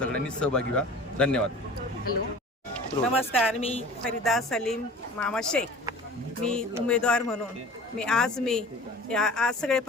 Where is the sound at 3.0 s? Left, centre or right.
Centre.